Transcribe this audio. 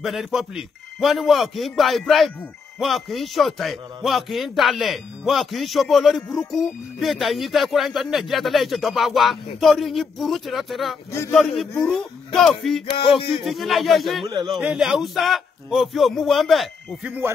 Benin Republic, wọ́n ní wọn kì í gba bribe, wọn kì í ṣọ̀tẹ̀, wọn kì í dalẹ̀, wọn kì í ṣobó lórí burúkú bí ìtẹ̀yìn tẹ́ kóra ń jọ ní Nàìjíríà tẹ́lẹ̀ ìṣèjọba wa. Torí yín burú tìrantìran, torí yín burú tó fi òfin ti yín láyé yín. Ilẹ̀ Haúsá, òfin ò mú wọn bẹ̀, òfin mú wa.